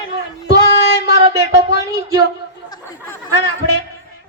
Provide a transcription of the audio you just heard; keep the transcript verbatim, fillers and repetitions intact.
તોય મારો બેટો ભણી ગયો અને આપણે.